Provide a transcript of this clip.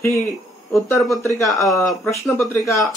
ही उत्तरपत्रिका, प्रश्नपत्रिका.